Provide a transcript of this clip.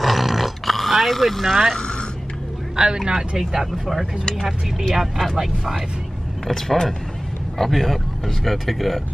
I would not take that before because we have to be up at like 5. That's fine. I'll be up. I just got to take it at.